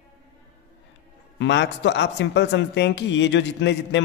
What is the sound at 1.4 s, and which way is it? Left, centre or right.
Speech, left.